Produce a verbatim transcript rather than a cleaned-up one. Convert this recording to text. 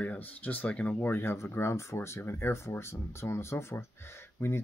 Just like in a war, you have a ground force, you have an air force, and so on and so forth. We need